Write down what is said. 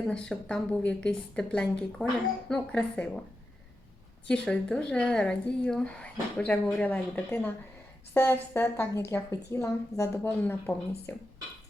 Щоб там був якийсь тепленький колір. Ну, красиво. Тішусь дуже, радію, як вже говорила, як дитина. Все так, як я хотіла, задоволена повністю.